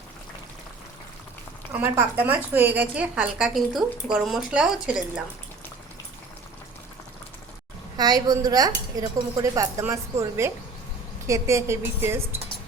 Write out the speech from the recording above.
আমার পাবদা মাছ হয়ে গেছে, হালকা কিন্তু গরম মশলাও ছেড়ে দিলাম। হাই বন্ধুরা, এরকম করে পাবদা মাছ করবে, খেতে হেভি টেস্ট।